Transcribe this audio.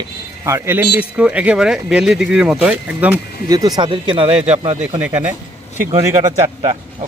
আর LMB screw একেবারে 42 ডিগ্রির মতোই একদম, যেহেতু ছাদের কিনারে, যে আপনারা দেখুন এখানে ঠিক ঘড়ি কাটা 4টা।